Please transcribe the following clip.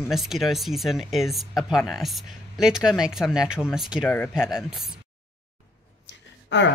Mosquito season is upon us. Let's go make some natural mosquito repellents. All right.